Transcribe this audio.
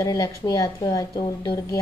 ಲಕ್ಷ್ಮಿ ಆದರೂ ಆಯಿತು, ದುರ್ಗೆ.